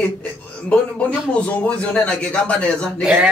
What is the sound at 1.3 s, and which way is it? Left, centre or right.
A man's voice, centre.